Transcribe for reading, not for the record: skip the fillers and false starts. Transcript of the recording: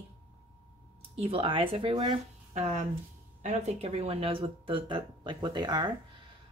Evil eyes everywhere. I don't think everyone knows what they are.